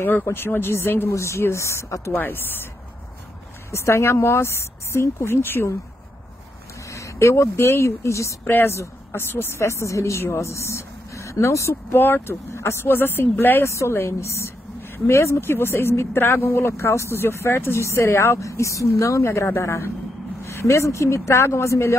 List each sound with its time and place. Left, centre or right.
0.0 s speech: left
2.1 s speech: left
3.7 s speech: left
6.9 s speech: left